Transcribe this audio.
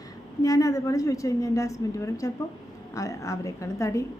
ഞാൻ അതേപോലെ ചോദിച്ചു കഴിഞ്ഞാൽ എന്റെ ഹസ്ബൻഡ് പറയും ചിലപ്പോൾ അവരെക്കാളും തടി.